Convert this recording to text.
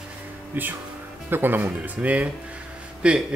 よいしょ。で、こんなもんでですね。で、